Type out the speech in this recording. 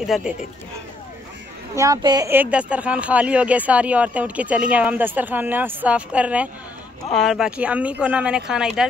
इधर दे देती हूँ। यहाँ पे एक दस्तरखान खाली हो गया, सारी औरतें उठ के चली गई। हम दस्तरखान ना साफ़ कर रहे हैं और बाकी अम्मी को ना मैंने खाना इधर।